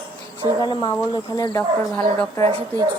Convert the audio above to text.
সেই কারণে মা বললো ওখানে ডক্টর ভালো ডক্টর আসে, তুই।